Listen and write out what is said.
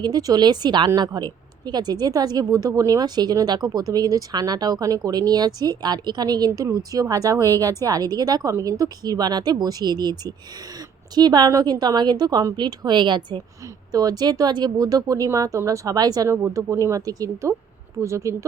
কিন্তু চলে এসেছি রান্নাঘরে, ঠিক আছে। যেহেতু আজকে বুদ্ধ পূর্ণিমা, সেই জন্য দেখো প্রথমে কিন্তু ছানাটা ওখানে করে নিয়ে আছি, আর এখানে কিন্তু লুচিও ভাজা হয়ে গেছে। আর এদিকে দেখো আমি কিন্তু ক্ষীর বানাতে বসিয়ে দিয়েছি। ক্ষীর বানানো কিন্তু আমার কিন্তু কমপ্লিট হয়ে গেছে। তো যেহেতু আজকে বুদ্ধ পূর্ণিমা, তোমরা সবাই জানো বুদ্ধ পূর্ণিমাতে কিন্তু পুজো কিন্তু।